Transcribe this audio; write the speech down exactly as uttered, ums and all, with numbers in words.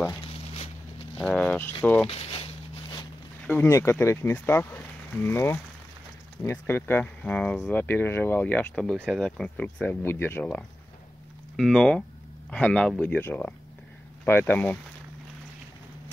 Что в некоторых местах, но несколько запереживал я, чтобы вся эта конструкция выдержала. Но она выдержала. Поэтому.